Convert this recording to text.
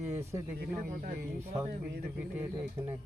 এসে দেখি না ওই যে শরৎ বিদ্যাপীঠের এখানে।